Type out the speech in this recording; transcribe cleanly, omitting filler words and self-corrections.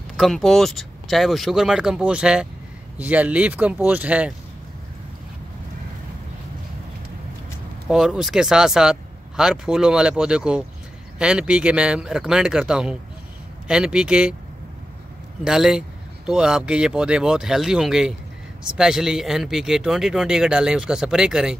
Compost, चाहे वो sugar mud compost है या लीफ कंपोस्ट है, और उसके साथ साथ हर फूलों वाले पौधे को NPK मैं रिकमेंड करता हूँ। NPK डालें तो आपके ये पौधे बहुत हेल्दी होंगे। स्पेशली NPK 20-20 अगर डालें, उसका स्प्रे करें।